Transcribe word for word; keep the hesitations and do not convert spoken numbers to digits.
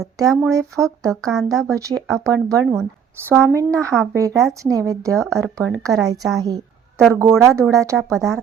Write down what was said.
त्यामुळे फक्त कांदा भजी आपण बनवून स्वामींना हा वेगळाच नैवेद्य अर्पण करायचा आहे. तर गोडाधोडाच्या पदार्थ.